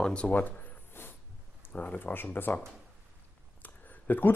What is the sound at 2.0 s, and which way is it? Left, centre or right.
Speech, left.